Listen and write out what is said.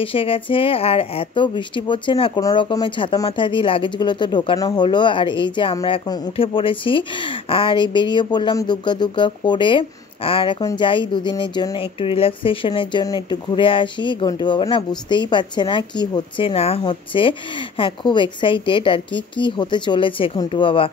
এসে গেছে। আর এত বৃষ্টি পড়ছে না, কোনো রকমের ছাতা মাথায় দিয়ে লাগেজগুলো তো ঢোকানো হলো। আর এই যে আমরা এখন উঠে পড়েছি আর এই বেরিয়ে পড়লাম দুগ্গা দুগ্গা করে। আর এখন যাই দুদিনের জন্য একটু রিল্যাক্সেশনের জন্য একটু ঘুরে আসি। ঘন্টু বাবা না বুঝতেই পারছে না কি হচ্ছে না হচ্ছে, হ্যাঁ খুব এক্সাইটেড আর কি কি হতে চলেছে ঘন্টু বাবা।